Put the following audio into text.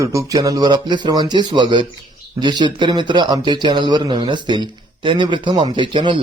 YouTube चॅनलवर आपले सर्वांचे स्वागत. जे शेतकरी मित्र आमच्या चॅनलवर नवीन असतील, त्यांनी प्रथम आमच्या चॅनलला.